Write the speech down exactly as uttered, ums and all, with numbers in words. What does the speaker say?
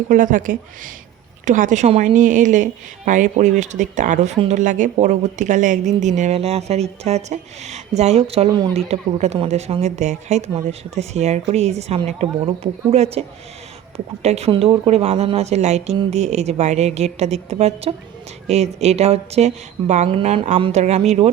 খোলা থাকে। একটু হাতে সময় নিয়ে এলে বাইরের পরিবেশটা দেখতে আরও সুন্দর লাগে। পরবর্তীকালে একদিন দিনের বেলায় আসার ইচ্ছা আছে। যাই হোক, চলো মন্দিরটা পুরোটা তোমাদের সঙ্গে দেখাই, তোমাদের সাথে শেয়ার করি। এই যে সামনে একটা বড় পুকুর আছে, পুকুরটা সুন্দর করে বাঁধানো আছে লাইটিং দিয়ে। এই যে বাইরের গেটটা দেখতে পাচ্ছ, এটা হচ্ছে বাগনান আমতাগ্রামী রোড।